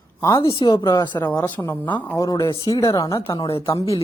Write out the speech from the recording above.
ஆதிசிவபிரகாசரை வர சொன்னோம்னா அவருடைய சீடரான தன்னுடைய தம்பி